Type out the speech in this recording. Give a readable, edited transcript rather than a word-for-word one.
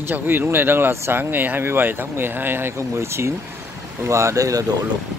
Chào quý vị, lúc này đang là sáng ngày 27 tháng 12 2019 và đây là độ lục.